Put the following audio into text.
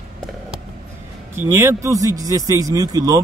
516 mil quilômetros.